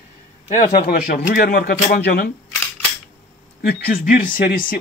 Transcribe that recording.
Evet arkadaşlar, Ruger marka tabancanın 301 serisi